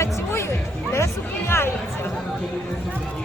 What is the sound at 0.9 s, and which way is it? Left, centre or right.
Speech, left.